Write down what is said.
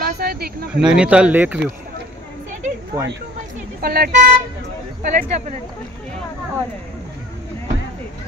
Nainital lake view point. पलट पलट जा, पलट और।